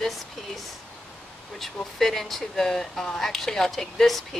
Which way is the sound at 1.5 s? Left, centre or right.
Centre.